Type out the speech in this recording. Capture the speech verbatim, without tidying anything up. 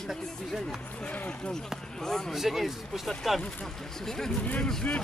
Zbliżenie jest pośladkami.